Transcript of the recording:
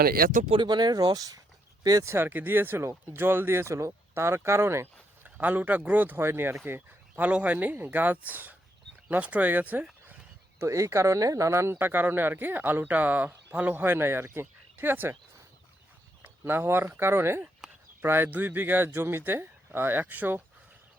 মানে এত পরিমাণে রস পেয়েছে আর কি, দিয়েছিল, জল দিয়েছিল, তার কারণে আলুটা গ্রোথ হয়নি আর কি, ভালো হয়নি, গাছ নষ্ট হয়ে গেছে। তো এই কারণে, নানানটা কারণে আর কি আলুটা ভালো হয় নাই আর কি, ঠিক আছে। না হওয়ার কারণে প্রায় 2 বিঘা জমিতে 100।